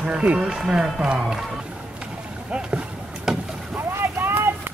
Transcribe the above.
Her first marathon. All right, guys.